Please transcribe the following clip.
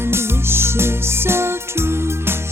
And wishes so true.